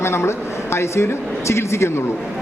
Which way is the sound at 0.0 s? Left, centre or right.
Left.